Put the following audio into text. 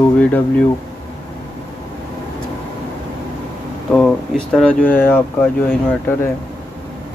VW। तो इस तरह जो है आपका जो इन्वर्टर है।